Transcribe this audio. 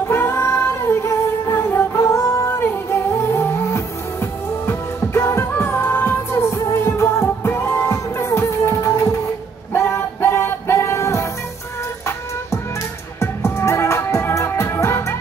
빠르게 날려버리게. Gonna learn to say what a big mistake. Better, better, better. Better up, better up, better up.